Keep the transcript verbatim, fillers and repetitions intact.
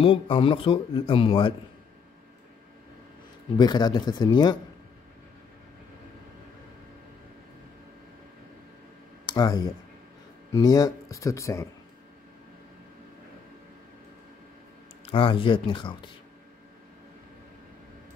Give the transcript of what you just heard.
أو نقصوا الأموال. قبل كانت عندنا ثلاثمية، ها هي مية وستة وتسعين. ها جاتني خاوتي.